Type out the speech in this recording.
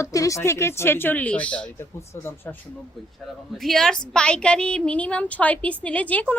30 থেকে 46। এটা খুচরা দাম 790, সারা বাংলাদেশে। ভিউয়ার্স, পাইকারি মিনিমাম 6 পিস নিলে যে কোনো।